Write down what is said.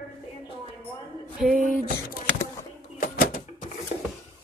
Page.